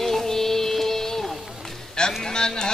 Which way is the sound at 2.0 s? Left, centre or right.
Left.